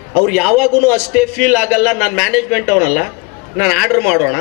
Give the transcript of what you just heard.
ಅವ್ರು ಯಾವಾಗೂ ಅಷ್ಟೇ ಫೀಲ್ ಆಗಲ್ಲ, ನಾನು ಮ್ಯಾನೇಜ್ಮೆಂಟ್ ಅವನಲ್ಲ, ನಾನು ಆರ್ಡರ್ ಮಾಡೋಣ.